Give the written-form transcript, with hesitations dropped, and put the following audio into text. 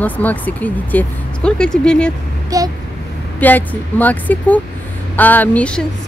У нас Максик, видите, сколько тебе лет? 5. 5 Максику, а Мише?